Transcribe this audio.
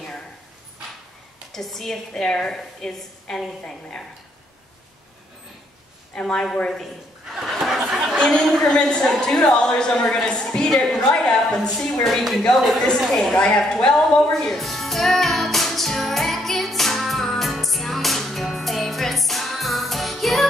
Mirror to see if there is anything there. Am I worthy? In increments of $2, and we're going to speed it right up and see where we can go with this cake. I have 12 over here. Girl, put your records on. Tell me your favorite song. You